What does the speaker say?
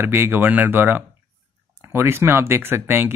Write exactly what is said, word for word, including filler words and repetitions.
R B I governor द्वारा। और इसमें आप देख सकते हैं कि।